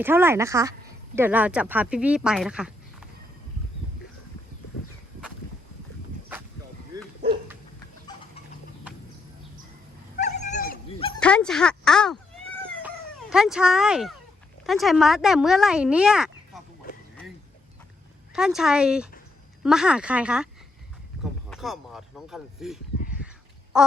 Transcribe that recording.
เท่าไหร่นะคะ เดี๋ยวเราจะพาพี่ๆไปนะคะ ท่านชาย อ้าว ท่านชาย ท่านชายมาแต่เมื่อไหร่เนี่ย ท่านชายมาหาใครคะ ข้ามาหาน้องคันสิ อ๋อ